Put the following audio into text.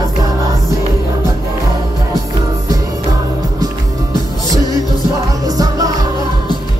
Si tus calles amaban.